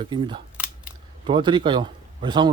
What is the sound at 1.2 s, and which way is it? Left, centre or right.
Speech, centre.